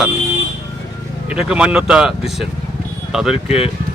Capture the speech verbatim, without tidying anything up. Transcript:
এটাকে মান্যতা দিচ্ছেন, তাদেরকে।